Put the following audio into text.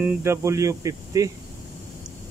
NW50.